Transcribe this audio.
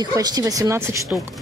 Их почти 18 штук.